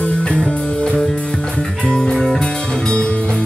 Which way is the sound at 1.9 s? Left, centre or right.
Left.